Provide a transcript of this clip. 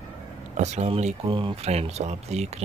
अस्सलाम वालेकुम फ्रेंड्स, आप देख रहे।